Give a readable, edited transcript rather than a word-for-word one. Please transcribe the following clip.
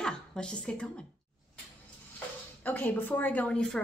Yeah, let's just get going. Okay, before I go any further,